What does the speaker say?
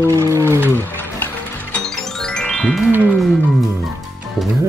うん。これ。